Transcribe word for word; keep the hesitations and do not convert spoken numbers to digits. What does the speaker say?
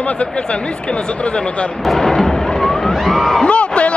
Más cerca el San Luis que nosotros de anotar. ¡No te la